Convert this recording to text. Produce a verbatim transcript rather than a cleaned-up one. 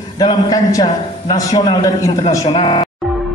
dalam kancah nasional dan internasional.